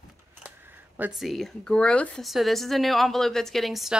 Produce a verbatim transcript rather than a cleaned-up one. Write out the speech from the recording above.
Let's see, growth. So this is a new envelope that's getting stuffed.